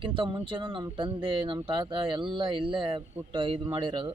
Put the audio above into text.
ಕ್ಕಿಂತ ಮುಂಚೆನೂ ನಮ್ಮ ತಂದೆ, ನಮ್ಮ ತಾತ ಎಲ್ಲ ಇಲ್ಲೇ ಪುಟ್ಟ ಇದು ಮಾಡಿರೋದು.